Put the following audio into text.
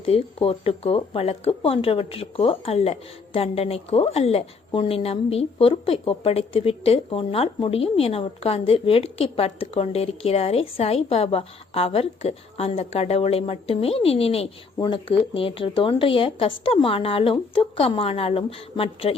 இது கோர்ட்டுக்கோ வழக்கு போன்றவற்றுக்கோ அல்ல, தண்டனைக்கோ அல்ல. உன்னை நம்பி பொறுப்பை ஒப்படைத்துவிட்டு உன்னால் முடியும் என உட்கார்ந்து வேடிக்கை பார்த்து கொண்டிருக்கிறாரே சாய்பாபா, அவருக்கு அந்த கடவுளை மட்டுமே நீ நினை. உனக்கு நேற்று தோன்றிய கஷ்டமானாலும் துக்கமானாலும் மற்ற